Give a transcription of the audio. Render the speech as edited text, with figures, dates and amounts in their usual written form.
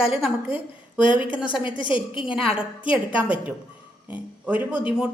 നമുക്ക് വേവിക്കുന്ന സമയത്ത് ശരിക്കും ഇങ്ങനെ അടർത്തിയെടുക്കാൻ പറ്റും. ഒരു ബുദ്ധിമുട്ടും.